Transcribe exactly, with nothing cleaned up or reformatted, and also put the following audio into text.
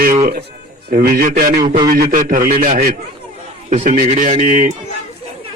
विजेते आणि उपविजेते ठरलेले आहेत, जसे निगडी आणि.